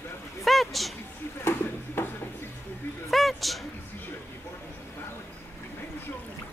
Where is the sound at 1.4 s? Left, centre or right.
Left.